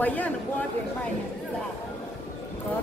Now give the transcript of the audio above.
Wɔyɛ no boarding ma yɛn saa.